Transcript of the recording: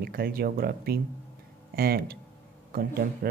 Geography and contemporary.